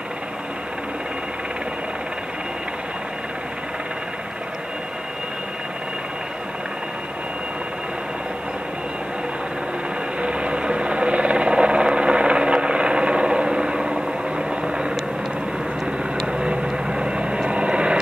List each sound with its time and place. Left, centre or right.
10.2 s vehicle: right
16.3 s vehicle: centre